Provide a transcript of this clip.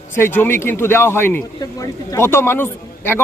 সেই জমি কিন্তু দেওয়া হয়নি। কত মানুষ।